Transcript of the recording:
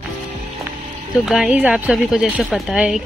तो गाइस आप सभी को जैसे पता है।